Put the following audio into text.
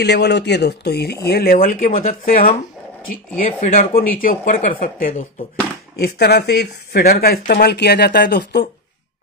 Level होती है दोस्तों। ये लेवल की मदद से हम ये फीडर को नीचे ऊपर कर सकते हैं दोस्तों। इस तरह से इस फीडर का इस्तेमाल किया जाता है दोस्तों।